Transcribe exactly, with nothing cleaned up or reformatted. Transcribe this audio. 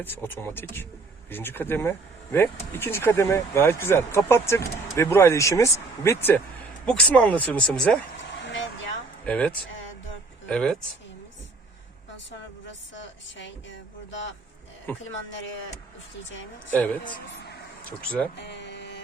Otomatik. Birinci kademe ve ikinci kademe gayet güzel. Kapattık ve burayla işimiz bitti. Bu kısmı anlatır mısın bize? Medya, Evet. e, dörtlü Evet. şeyimiz. Ondan sonra burası şey, e, burada e, klimanın nereye üfleyeceğini Evet. yapıyoruz. Çok güzel. E,